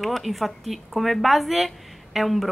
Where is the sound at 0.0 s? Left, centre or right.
Centre.